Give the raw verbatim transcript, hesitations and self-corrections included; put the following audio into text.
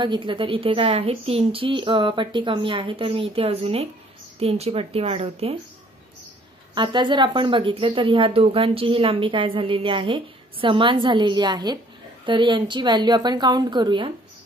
बघितलं तर इथे काय आहे, तीनची पट्टी कमी आहे, तर मी इथे अजून एक तीनची पट्टी वाढवते. आता जर आपण बघितलं तर ह्या दोघांचीही लांबी काय झालेली आहे, समान झालेली आहे. तर यांची व्हॅल्यू आपण काउंट करूया.